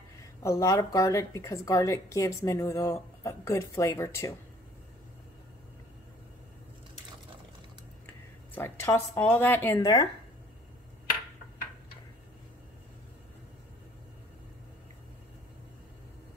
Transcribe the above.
A lot of garlic because garlic gives menudo a good flavor too. So I toss all that in there.